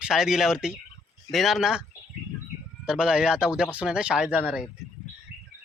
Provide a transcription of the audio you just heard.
शाळेत गेल्यावरती देणार ना? तर बघा, हे आता उद्यापासून आहे ना शाळेत जाणार आहेत.